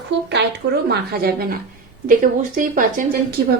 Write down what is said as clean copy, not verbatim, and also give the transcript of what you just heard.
খুব টাইট করেও মাখা যাবে না। দেখে বুঝতেই পারছেন যে কীভাবে।